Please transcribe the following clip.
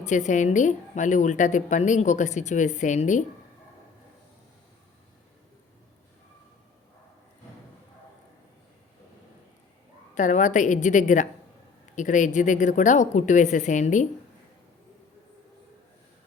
చేసేయండి. మళ్ళీ ఉల్టా తిప్పండి, ఇంకొక స్టిచ్ వేసేయండి. తర్వాత ఎడ్జ్ దగ్గర, ఇక్కడ ఎడ్జ్ దగ్గర కూడా ఒక కుట్టు వేసేసేయండి.